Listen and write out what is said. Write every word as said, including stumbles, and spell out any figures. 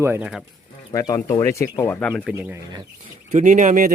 ด้วยนะครับ ไว้ตอนโตได้เช็คประวัติว่ามันเป็นยังไงนะชุดนี้เนี่ยแม่